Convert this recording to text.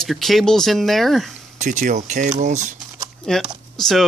Your cables in there. TTL cables. Yeah. So